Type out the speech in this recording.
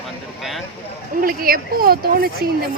வந்திருக்கேன். உங்களுக்கு எப்போ தோணுச்சு இந்த